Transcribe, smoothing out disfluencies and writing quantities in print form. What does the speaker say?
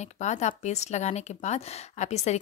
के बाद आप पेस्ट लगाने के बाद आप इस तरीके।